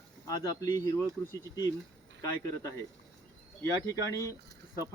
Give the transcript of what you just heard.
आज आपली हिरवळ कृषीची टीम काय करत आहे या ठिकाणी.